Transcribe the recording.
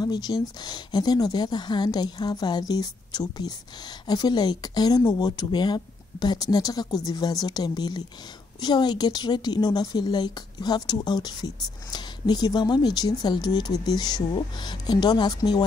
Mommy jeans, and then on the other hand I have this two piece. I feel like I don't know what to wear, but nataka kuzivaa zote mbili. Ushawahi get ready na una feel like you have two outfits? Nikivaa mommy jeans, I'll do it with this shoe, and don't ask me why.